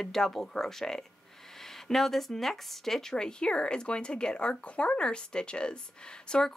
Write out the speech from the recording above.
Double crochet. Now this next stitch right here is going to get our corner stitches. So our